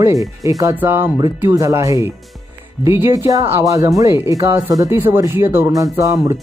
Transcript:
एकाचा मृत्यू झाला आहे. डीजेच्या आवाजामुळे एका 37 वर्षीय तरुणाचा मृत्यू.